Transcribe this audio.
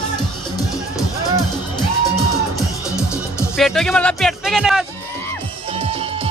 पेटो की मला पेटते का नाही आज?